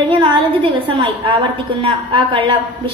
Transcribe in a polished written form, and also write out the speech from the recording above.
കഴിഞ്ഞ 4-5 ദിവസമായി ആവർത്തിക്കുന്ന ആ കള്ളം.